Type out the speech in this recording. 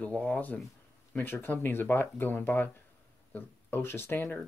The laws and make sure companies are going by the OSHA standards.